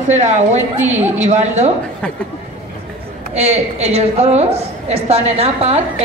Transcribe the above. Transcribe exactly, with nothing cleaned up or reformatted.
A Wendy y Baldo. Eh, ellos dos están en A P A D.